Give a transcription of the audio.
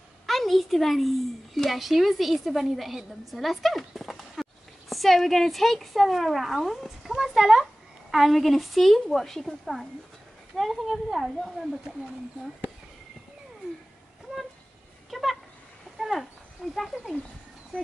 I'm the Easter Bunny. Yeah, she was the Easter Bunny that hid them, so let's go. So we're going to take Stella around. Come on, Stella. And we're going to see what she can find. Is there anything over there? I don't remember putting anything here. No. Come on, come back. Stella, there's better things.